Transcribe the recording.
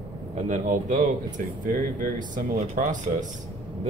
And then although it's a very, very similar process,